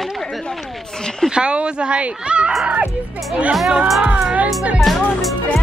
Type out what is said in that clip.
How was the hike?